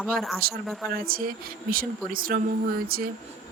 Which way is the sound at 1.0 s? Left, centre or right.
Right.